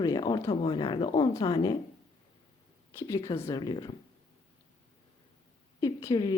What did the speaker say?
Buraya orta boylarda 10 tane kiprik hazırlıyorum. İp kirli.